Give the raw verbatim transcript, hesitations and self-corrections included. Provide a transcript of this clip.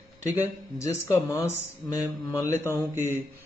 ठीक है, जिसका मास मैं मान लेता हूं कि।